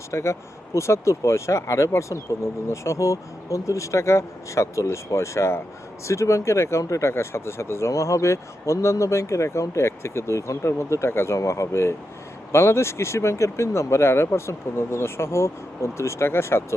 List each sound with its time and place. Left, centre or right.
0.1 s speech: left
11.3 s speech: left